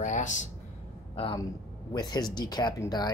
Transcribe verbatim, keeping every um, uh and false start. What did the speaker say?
Brass um, with his decapping die.